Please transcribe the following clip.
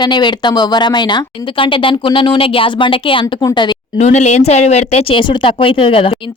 పెడతాం ఎవ్వరమైనా, ఎందుకంటే దానికి ఉన్న నూనె గ్యాస్ బండకే అంటుకుంటది. నూనె లేని సైడ్ పెడితే చేసుడు తక్కువ అవుతుంది కదా.